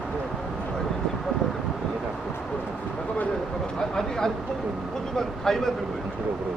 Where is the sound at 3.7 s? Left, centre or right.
Centre.